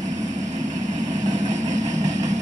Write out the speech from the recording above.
(no speech)